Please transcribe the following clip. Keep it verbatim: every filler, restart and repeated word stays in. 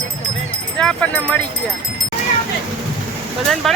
જો આપણને મળી ગયા બધાને.